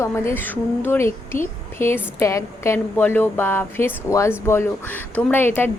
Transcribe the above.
আমাদের সুন্দর একটি ফেস প্যাক কেন বলো বা ফেস ওয়াশ বলো, তোমরা এটা।